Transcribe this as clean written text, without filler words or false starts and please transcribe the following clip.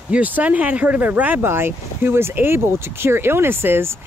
Your son had heard of a rabbi who was able to cure illnesses.